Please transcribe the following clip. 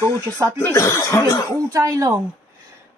Gorgeous. I'd listen to him all day long.